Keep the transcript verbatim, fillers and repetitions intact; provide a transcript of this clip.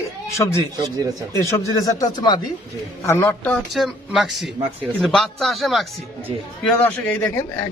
সবজি, সবজি রেসার। এই সবজি রেসারটা হচ্ছে মাদি, আর নটটা হচ্ছে মাক্সি, কিন্তু বাচ্চা আসে মাক্সি। প্রিয় দর্শক এই দেখেন।